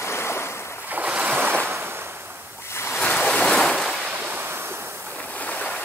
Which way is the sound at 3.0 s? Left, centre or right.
Centre.